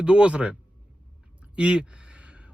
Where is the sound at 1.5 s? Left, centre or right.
Right.